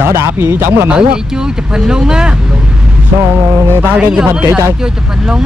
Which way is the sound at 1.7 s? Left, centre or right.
Centre.